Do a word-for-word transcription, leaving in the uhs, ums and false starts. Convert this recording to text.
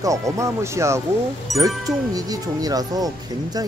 어마무시하고 멸종위기종이라서 굉장히.